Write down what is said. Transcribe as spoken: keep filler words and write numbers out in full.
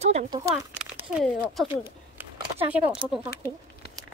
抽奖的话是有特殊的，像先被我抽中的话。